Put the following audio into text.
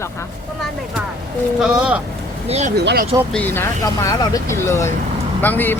เหรอคะ ประมาณบ่าย เธอ เนี่ยถือว่าเราโชคดีนะ เรามาแล้วเราได้กินเลย บางที